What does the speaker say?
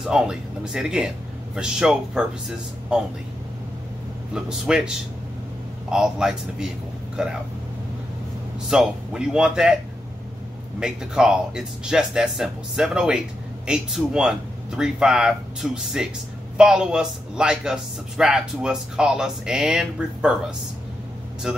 Only. Let me say it again. For show purposes only. Flip a switch, all the lights in the vehicle cut out. So when you want that, make the call. It's just that simple. 708-821-3526. Follow us, like us, subscribe to us, call us, and refer us.